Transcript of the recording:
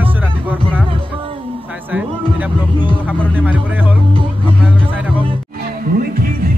আছোঁ ৰাতিপুৱাৰ পৰা চাই চাই। এতিয়া ব্লগটো সামৰণি মাৰিবৰে হ'ল, আপোনালোকে চাই থাকক।